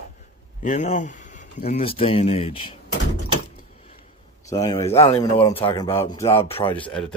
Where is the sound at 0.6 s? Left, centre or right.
Left.